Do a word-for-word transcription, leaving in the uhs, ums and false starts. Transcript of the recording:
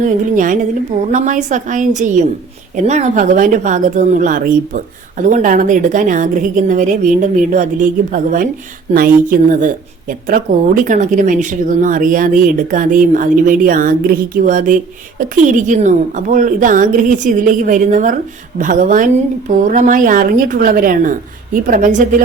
എങ്കിലും ഞാനതിന് പൂർണ്ണമായി സഹായം ചെയ്യും എന്നാണ് ഭഗവാന്റെ ഭാഗത്തു നിന്നുള്ള അറിയിപ്പ്. അതുകൊണ്ടാണത് എടുക്കാൻ ആഗ്രഹിക്കുന്നവരെ വീണ്ടും വീണ്ടും അതിലേക്ക് ഭഗവാൻ നയിക്കുന്നത്. എത്ര കോടിക്കണക്കിന് മനുഷ്യരിതൊന്നും അറിയാതെ എടുക്കാതെയും അതിനുവേണ്ടി ആഗ്രഹിക്കുവാതെ ഒക്കെ ഇരിക്കുന്നു. അപ്പോൾ ഇത് ആഗ്രഹിച്ച് ഇതിലേക്ക് വരുന്നവർ ഭഗവാൻ പൂർണ്ണമായി അറിഞ്ഞിട്ടുള്ളവരാണ്. ഈ പ്രപഞ്ചത്തിലെ.